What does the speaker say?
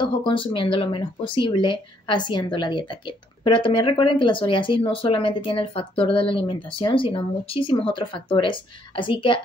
O consumiendo lo menos posible, haciendo la dieta keto. Pero también recuerden que la psoriasis no solamente tiene el factor de la alimentación, sino muchísimos otros factores, así que